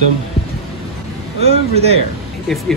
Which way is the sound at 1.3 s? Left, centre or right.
Centre.